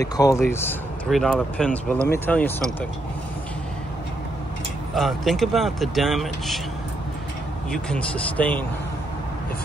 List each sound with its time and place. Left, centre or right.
0.0 s speech: centre
4.9 s speech: centre
7.7 s speech: centre